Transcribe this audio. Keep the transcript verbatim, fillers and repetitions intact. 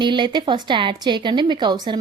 నీళ్ళైతే first add చేయకండి, మీకు అవసరం.